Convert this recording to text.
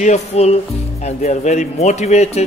Cheerful and they are very motivated.